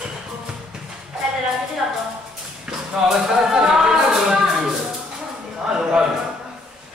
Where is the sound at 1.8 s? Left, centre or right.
Right.